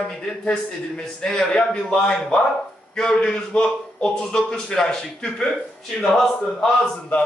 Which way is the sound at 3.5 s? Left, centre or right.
Centre.